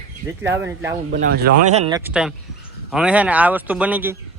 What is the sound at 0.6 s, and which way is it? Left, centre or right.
Speech, centre.